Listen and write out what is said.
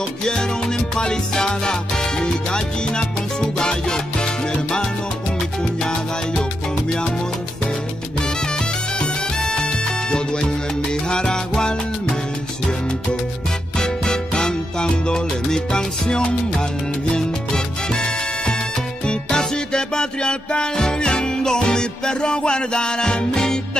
Quiero una empalizada, mi gallina con su gallo, mi hermano con mi cuñada y yo con mi amor feliz. Yo dueño en mi jaragual me siento, cantándole mi canción al viento. Un cacique patriarcal viendo mi perro guardar a mi.